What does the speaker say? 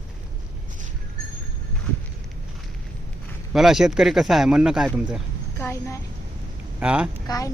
बोला, शेतकरी कसं आहे, म्हणणं काय तुमचं? काय नाही. हा. काय.